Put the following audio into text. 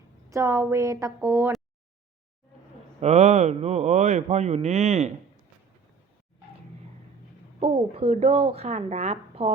จอเวตะโกน เออ ลูกเอ้ย พ่ออยู่นี่ ปู่พือโด้ขานรับ พ